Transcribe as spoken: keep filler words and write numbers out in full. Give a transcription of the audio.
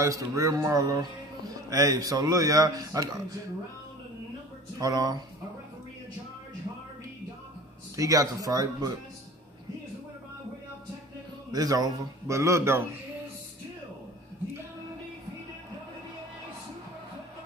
It's the real Marlo. Hey, so look, y'all. I, hold on. He got the fight, but it's over. But look, though.